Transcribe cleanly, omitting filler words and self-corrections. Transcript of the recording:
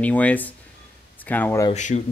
Anyways, it's kind of what I was shooting.